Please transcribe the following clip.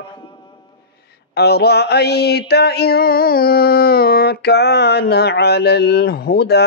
أرأيت إن كان على الهدى.